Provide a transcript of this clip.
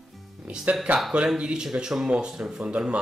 Mr. Caccolen gli dice che c'è un mostro in fondo al mare.